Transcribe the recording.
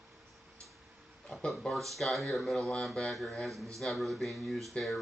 I put Bart Scott here at middle linebacker. He's not really being used there.